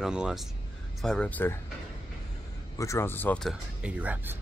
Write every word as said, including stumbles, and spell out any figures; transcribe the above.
On the last five reps there, which rounds us off to eighty reps.